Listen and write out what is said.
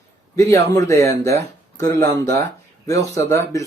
Bir yağmur dəyəndə, qırılanda və yoxsa da bir